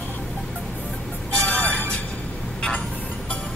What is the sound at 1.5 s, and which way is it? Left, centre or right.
Music, left.